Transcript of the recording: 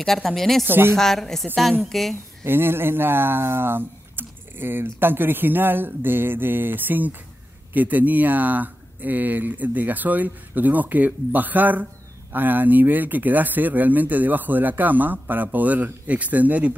También eso, sí, bajar ese tanque. En el tanque original de zinc que tenía de gasoil, lo tuvimos que bajar a nivel que quedase realmente debajo de la cama para poder extender y